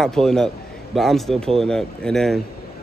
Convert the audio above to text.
Not pulling up, but I'm still pulling up. And then